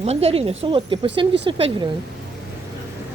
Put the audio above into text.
Мандарини солодкі по 75 гривень.